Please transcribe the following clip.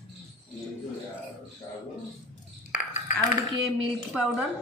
ଆଉ ଟିକେ milk powder.